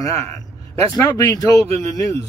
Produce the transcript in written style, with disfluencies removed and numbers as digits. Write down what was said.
on. That's not being told in the news.